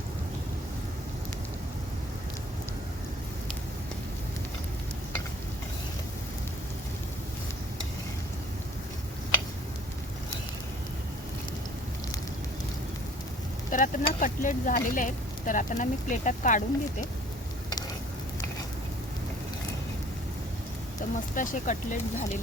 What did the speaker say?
तर आता ना कटलेट झालेले आहेत. तर आता ना मी प्लेटात काढून घेते. तर मस्त असे कटलेट झालेले.